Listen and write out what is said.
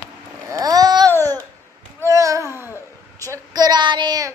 चक्कर आ रहे हैं।